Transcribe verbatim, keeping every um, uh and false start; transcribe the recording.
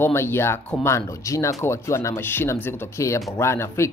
Ngoma ya Commando Jinako akiwa na mashina mzee kutokea barani Afrika.